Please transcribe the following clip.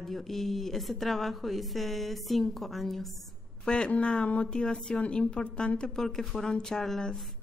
Y ese trabajo hice 5 años. Fue una motivación importante porque fueron charlas.